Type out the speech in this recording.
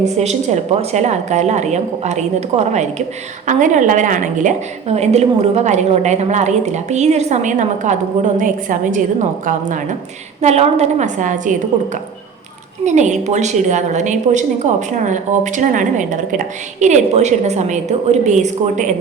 Sensation ചിലപ്പോൾ ചില ആൾക്കാരിൽ അറിയുന്നത് കുറവായിരിക്കും. അങ്ങനെയുള്ളവരാണെങ്കിൽ എന്തെങ്കിലും മുറിവോ കാര്യങ്ങളോ ഉണ്ടായാൽ നമ്മൾ അറിയത്തില്ല. അപ്പോൾ ഈ ഒരു സമയം നമുക്ക് അതും കൂടെ ഒന്ന് എക്സാമിൻ ചെയ്ത് നോക്കാവുന്നതാണ്. നല്ലോണം തന്നെ മസാജ് ചെയ്ത് കൊടുക്കാം. പിന്നെ നെയിൽ പോളിഷ് ഇടുക എന്നുള്ളത്, നെയിൽ പോളിഷ് നിങ്ങൾക്ക് ഓപ്ഷണലാണ്, വേണ്ടവർക്ക് ഇടാം. ഈ നെയിൽ പോളിഷ് ഇടുന്ന സമയത്ത് ഒരു ബേസ് കോട്ട്.